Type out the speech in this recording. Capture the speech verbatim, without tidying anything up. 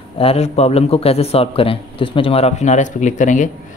Error problem को कैसे solve करें। तो इसमें जो हमारा ऑप्शन आ रहा है इस पर क्लिक करेंगे।